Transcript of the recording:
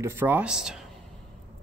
Defrost.